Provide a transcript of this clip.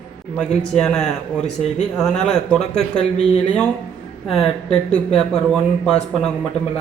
மகிழ்ச்சியான ஒரு செய்தி. அதனால் தொடக்க கல்வியிலையும் TET paper 1 pass பண்ணவங்க மட்டும்.